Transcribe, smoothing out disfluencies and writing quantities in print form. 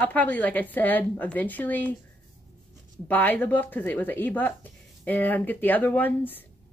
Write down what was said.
I'll probably, like I said, eventually buy the book because it was an ebook and get the other ones.